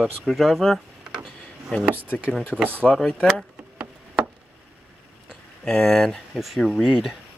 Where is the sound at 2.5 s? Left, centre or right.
Right.